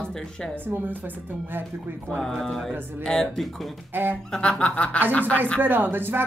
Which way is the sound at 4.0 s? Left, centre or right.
Right.